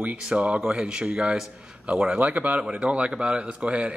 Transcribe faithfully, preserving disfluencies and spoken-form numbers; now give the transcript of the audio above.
Weeks, so I'll go ahead and show you guys uh, what I like about it, what I don't like about it. Let's go ahead.